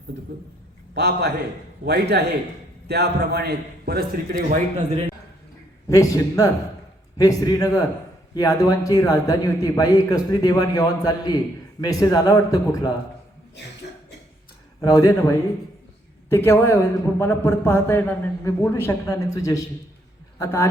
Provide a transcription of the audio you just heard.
पाप आहे, वाईट आहे. त्याप्रमाणे परस्त्रीकडे वाईट नजरेने. हे सिन्नर, हे श्रीनगर यादवांची राजधानी होती. बाई, कसली देवाणघेवाण चालली? मेसेज आला वाटतं कुठला. राहू दे ना बाई, ते केव्हा होईल, पण मला परत पाहता येणार नाही, मी बोलू शकणार नाही तुझ्याशी आता.